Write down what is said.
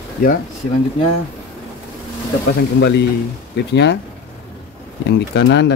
Ya, selanjutnya kita pasang kembali klipsnya yang di kanan dan